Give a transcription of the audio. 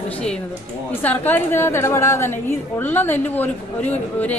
കൃഷി ചെയ്യുന്നത്. ഈ സർക്കാർ ഇതിനകത്ത് ഇടപെടാതെ തന്നെ ഈ ഉള്ള നെല്ല് പോലും ഒരു